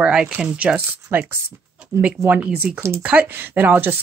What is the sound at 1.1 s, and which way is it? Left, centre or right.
Speech, right.